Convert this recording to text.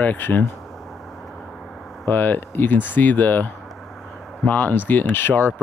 Direction, but you can see the mountains getting sharper.